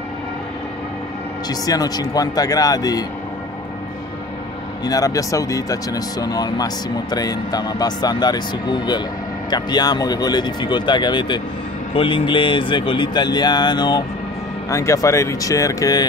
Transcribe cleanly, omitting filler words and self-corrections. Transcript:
Ci siano 50 gradi in Arabia Saudita, ce ne sono al massimo 30, ma basta andare su Google, capiamo che con le difficoltà che avete con l'inglese, con l'italiano, anche a fare ricerche.